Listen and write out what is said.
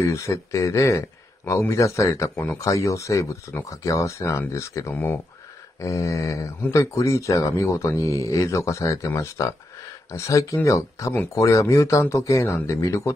いう設定で、生み出されたこの海洋生物の掛け合わせなんですけども、本当にクリーチャーが見事に映像化されてました。最近では多分これはミュータント系なんで見るこ